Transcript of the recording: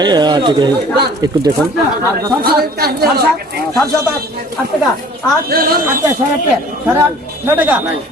ঠিক আছে, একটু দেখুন। 7.5, 7.5, 8 টাকা, 8, 8 টাকা, 8.5, 8.5, 9 টাকা।